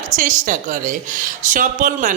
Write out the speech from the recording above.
চেষ্টা করে। সফল।